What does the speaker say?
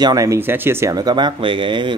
Video này mình sẽ chia sẻ với các bác về cái